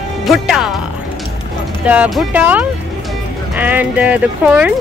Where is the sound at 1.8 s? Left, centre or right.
Centre.